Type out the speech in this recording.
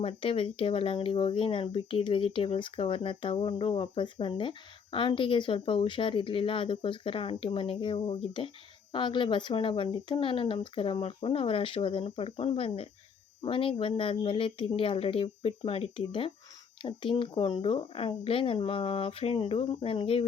ಮತ್ತೆ ವೆಜಿಟೇಬಲ್ ಅಂಗಡಿಗೆ ಹೋಗಿ ನಾನು ಬಿಟ್ಟಿದ್ದ ವೆಜಿಟೇಬಲ್ಸ್ ಕವರ್ನ ತಗೊಂಡು ವಾಪಸ್ ಬಂದೆ. ಆಂಟಿಗೆ ಸ್ವಲ್ಪ ಹುಷಾರಿರಲಿಲ್ಲ, ಅದಕ್ಕೋಸ್ಕರ ಆಂಟಿ ಮನೆಗೆ ಹೋಗಿದ್ದೆ. ಆಗಲೇ ಬಸವಣ್ಣ ಬಂದಿತ್ತು. ನಾನು ನಮಸ್ಕಾರ ಮಾಡಿಕೊಂಡು ಅವರ ಆಶೀರ್ವಾದನ ಪಡ್ಕೊಂಡು ಬಂದೆ. ಮನೆಗೆ ಬಂದಾದಮೇಲೆ ತಿಂಡಿ ಆಲ್ರೆಡಿ ಉಪ್ಪಿಟ್ಟು ಮಾಡಿಟ್ಟಿದ್ದೆ, ತಿಂದ್ಕೊಂಡು ಆಗಲೇ ನನ್ನ ಫ್ರೆಂಡು ನನಗೆ.